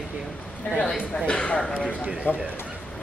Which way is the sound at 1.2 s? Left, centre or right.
Left.